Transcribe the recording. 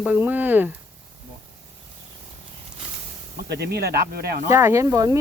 เบิ่งมือ มันก็จะมีระดับอยู่แล้วเนาะ จ้าเห็นบ่มี